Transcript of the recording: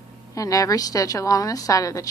In every stitch along this side of the